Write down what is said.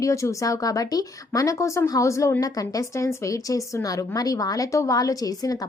Video చూసావు కాబట్టి మన కోసం హౌస్లో ఉన్న కంటెస్టెంట్స్ వెయిట్ చేస్తున్నారు. మరి వాళ్ళతో వాళ్ళు చేసిన